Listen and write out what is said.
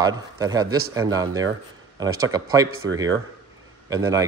That had this end on there, and I stuck a pipe through here, and then I